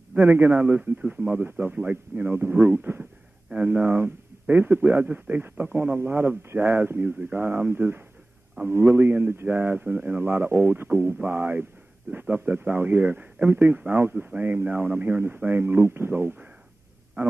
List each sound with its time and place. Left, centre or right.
0.2 s a man's voice: right
5.0 s a man's voice: right